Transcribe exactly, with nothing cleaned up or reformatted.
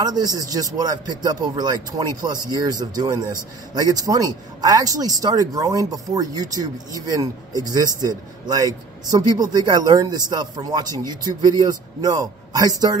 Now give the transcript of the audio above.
Of this is just what I've picked up over like twenty plus years of doing this. Like, it's funny, I actually started growing before YouTube even existed. Like, some people think I learned this stuff from watching YouTube videos. No, I started